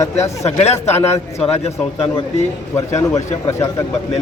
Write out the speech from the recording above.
त्या सगळ्या स्थानात स्वराज्य संस्थांवरती वर्षानुवर्ष प्रशासक बसलेले.